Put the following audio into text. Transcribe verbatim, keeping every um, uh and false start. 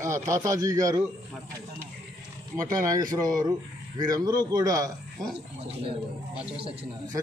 తాతాజీ గారు, మట్టా నాగేశ్వరరావు గారు, వీరందరూ కూడా.